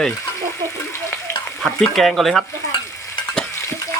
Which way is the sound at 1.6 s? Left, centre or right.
Centre.